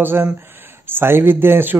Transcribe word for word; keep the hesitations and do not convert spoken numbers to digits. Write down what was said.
Thousand, Sai Vidya Institute.